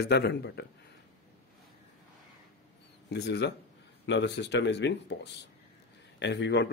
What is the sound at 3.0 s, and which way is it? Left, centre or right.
A man's voice, left.